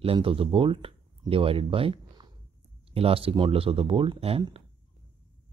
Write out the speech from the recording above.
Length of the bolt divided by elastic modulus of the bolt and